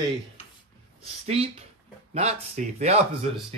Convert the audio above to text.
A steep, not steep, the opposite of steep.